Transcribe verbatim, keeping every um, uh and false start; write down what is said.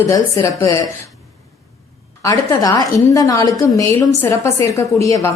கூடுதல் சிறப்பு. அடுத்ததா இந்த நாளுக்கு மேலும் சிறப்பை சேர்க்கக்கூடிய.